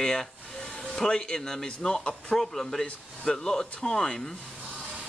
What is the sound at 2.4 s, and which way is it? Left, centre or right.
A man's voice, centre.